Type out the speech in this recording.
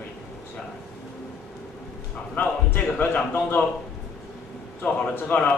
以停下来。好，那我们这个合掌动作做好了之后呢，